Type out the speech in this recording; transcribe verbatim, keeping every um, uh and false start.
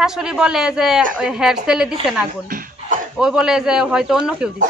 শাশুড়ি বলে যে হ্যার ছেলে দিছে না আগুন, ও বলে যে হয়তো অন্য কেউ দিছে।